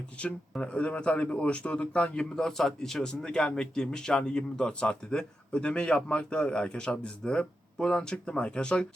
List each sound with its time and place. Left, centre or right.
0.2 s speech: left
2.3 s a man's voice: centre